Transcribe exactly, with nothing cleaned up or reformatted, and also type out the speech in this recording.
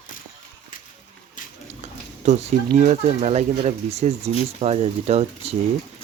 তো শিবনিবাসের মেলায় কিন্তু একটা বিশেষ জিনিস পাওয়া যায়, যেটা হচ্ছে।